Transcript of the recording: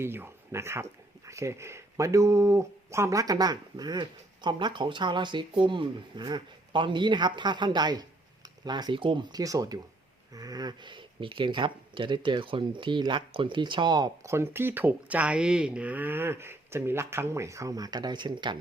อยู่นะครับโอเคมาดูความรักกันบ้างนะความรักของชาวราศีกุมนะตอนนี้นะครับถ้าท่านใด ราศีกุมที่โสดอยู่ มีเกณฑ์ครับจะได้เจอคนที่รักคนที่ชอบ คนที่ถูกใจนะจะมีรักครั้งใหม่เข้ามาก็ได้เช่นกัน